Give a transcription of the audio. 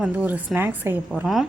வந்து ஒரு ஸ்நாக்ஸ் செய்ய போகிறோம்.